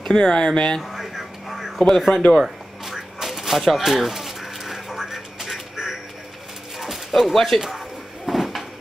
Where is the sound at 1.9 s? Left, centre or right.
Centre.